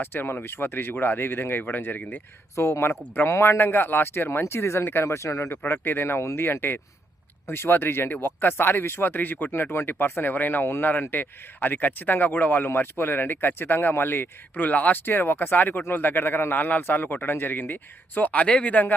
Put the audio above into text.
Last year మనం విశ్వ 3G కూడా అదే విధంగా ఇవ్వడం జరిగింది. సో మనకు బ్రహ్మాండంగా లాస్ట్ ఇయర్ మంచి రిజల్ట్ని కనబరిచినటువంటి ప్రొడక్ట్ ఏదైనా ఉంది అంటే విశ్వ 3G అండి. ఒక్కసారి విశ్వ 3G కొట్టినటువంటి పర్సన్ ఎవరైనా ఉన్నారంటే అది ఖచ్చితంగా కూడా వాళ్ళు మర్చిపోలేరండి. ఖచ్చితంగా మళ్ళీ ఇప్పుడు లాస్ట్ ఇయర్ ఒకసారి కొట్టిన వాళ్ళు దగ్గర దగ్గర 4-4 సార్లు కొట్టడం జరిగింది. సో అదే విధంగా.